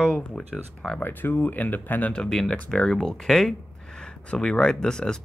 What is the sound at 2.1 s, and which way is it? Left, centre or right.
Speech, centre.